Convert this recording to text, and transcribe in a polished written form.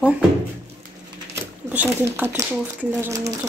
باش غادي نقادو في الثلاجة. من.